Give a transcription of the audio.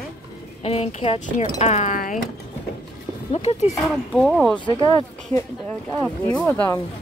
Anything catching your eye? Look at these little bowls. They got a few of them.